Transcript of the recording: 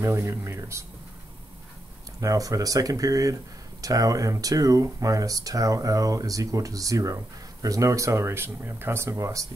Millinewton meters. Now for the second period, tau m2 minus tau L is equal to 0. There's no acceleration. We have constant velocity.